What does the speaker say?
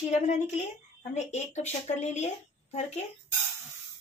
शीरा बनाने के लिए हमने 1 कप शक्कर ले ली है भर के।